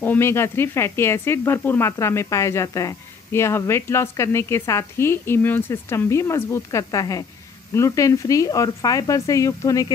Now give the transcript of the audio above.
Omega 3 fatty acid भरपूर मात्रा में पाया जाता है। यह वेट लॉस करने के साथ ही इम्यून सिस्टम भी मजबूत करता है। ग्लूटेन फ्री और फाइबर से युक्त होने के।